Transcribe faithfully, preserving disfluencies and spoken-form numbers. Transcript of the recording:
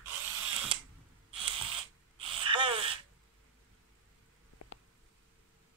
Four.